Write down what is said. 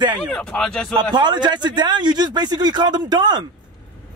Daniel. Apologize to Daniel. You just basically called him dumb.